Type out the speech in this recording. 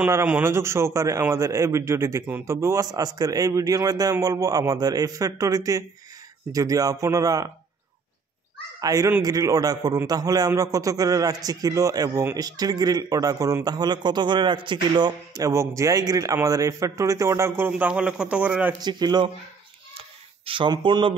আপনারা মনোযোগ সহকারে আমাদের এই ভিডিওটি দেখুন। তো ভিউয়ার্স, আজকের এই ভিডিওর মাধ্যমে বলবো, আমাদের এই ফ্যাক্টরিতে যদি আপনারা iron grill order করুন তাহলে আমরা কত করে রাখছি কিলো, এবং steel grill order করুন তাহলে কত করে রাখছি কিলো, এবং জিআই গ্রিল আমাদের এই ফ্যাক্টরিতে অর্ডার করুন তাহলে কত করে রাখছি কিলো, সম্পূর্ণ।